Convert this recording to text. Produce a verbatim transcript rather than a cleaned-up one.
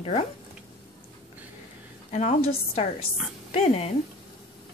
Under 'em. And I'll just start spinning.